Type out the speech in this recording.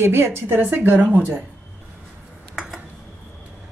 ये भी अच्छी तरह से गर्म हो जाए।